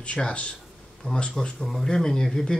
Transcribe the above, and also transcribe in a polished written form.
Час по московскому времени.